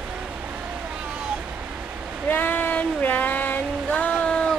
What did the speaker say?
Run, run, go.